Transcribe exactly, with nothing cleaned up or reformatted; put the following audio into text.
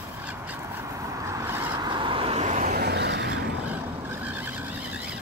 (no speech)